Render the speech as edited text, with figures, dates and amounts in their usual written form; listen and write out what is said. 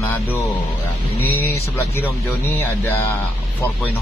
Manado. Ya, ini sebelah kiri Om Joni ada 4 Point.